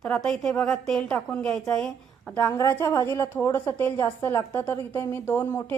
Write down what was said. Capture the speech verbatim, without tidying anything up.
तर आता इथे बघा तेल टाकून घ्यायचं आहे. डांगराच्या भाजीला थोडंसं तेल जास्त लागतं, तर इथे मी दोन मोठे.